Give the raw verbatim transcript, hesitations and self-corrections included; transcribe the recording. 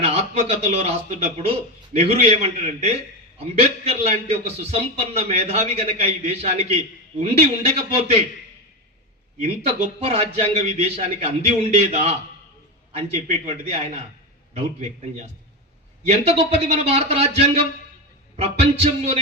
ఆత్మకథలో రాస్తున్నప్పుడు నెహ్రూ ఏమంటాడంటే, అంబేద్కర్ లాంటి ఒక సుసంపన్న మేధావి గనక ఈ దేశానికి ఉండి ఉండకపోతే ఇంత గొప్ప రాజ్యాంగం ఈ దేశానికి అంది ఉండేదా అని చెప్పేటువంటిది ఆయన డౌట్ వ్యక్తం చేస్తాడు. ఎంత గొప్పది మన భారత రాజ్యాంగం, ప్రపంచంలోనే.